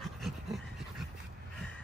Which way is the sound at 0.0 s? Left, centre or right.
Centre.